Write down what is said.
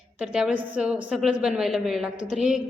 तर त्यावेळेस सगळंच बनवायला वेळ लागतो. तर हे.